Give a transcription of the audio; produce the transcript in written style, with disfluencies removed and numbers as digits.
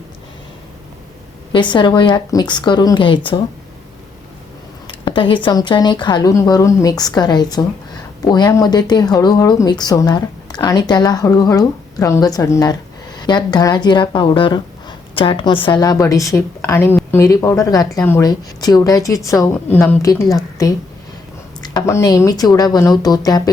हे सर्व यात मिक्स करून घ्यायचं. आता हे चमच्याने खालून वरून मिक्स करायचं. पोह्यामध्ये ते हळूहळू मिक्स होणार आणि त्याला हळूहळू रंग चढणार. यात धणाजिरा पावडर, चाट मसाला, बडीशेप आणि मिरी पावडर घातल्यामुळे चिवड्याची चव नमकीन लागते. आपण नेहमी चिवडा बनवतो त्यापेक्षा.